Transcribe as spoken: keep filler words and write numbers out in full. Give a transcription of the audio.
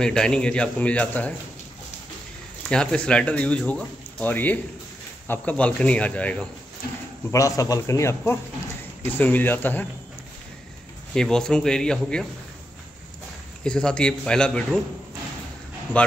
Dining area आपको मिल जाता है। यहाँ पे स्लाइडर यूज होगा और ये आपका बालकनी आ जाएगा। बड़ा सा बालकनी आपको इसमें मिल जाता है। ये वॉशरूम का एरिया हो गया। इसके साथ ये पहला बेडरूम।